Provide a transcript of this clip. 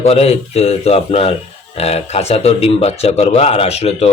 করে তো আপনার খাঁচা তো ডিম বাচ্চা করবা। আর আসলে তো।